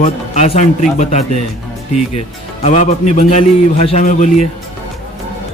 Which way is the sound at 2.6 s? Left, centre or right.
Left.